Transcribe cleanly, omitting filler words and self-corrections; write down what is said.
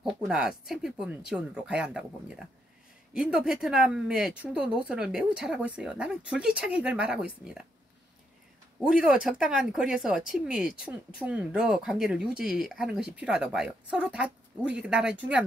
복구나 생필품 지원으로 가야 한다고 봅니다. 인도 베트남의 중도 노선을 매우 잘하고 있어요. 나는 줄기차게 이걸 말하고 있습니다. 우리도 적당한 거리에서 친미 중러 관계를 유지하는 것이 필요하다고 봐요. 서로 다 우리나라의 중요한.